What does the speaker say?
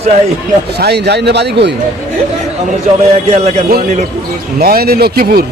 শাহিন। শাহিনের বাড়ি কই? আমরা সবাই একই এলাকার, নয়নি লক্ষ্মীপুর। নয়নি লক্ষ্মীপুর।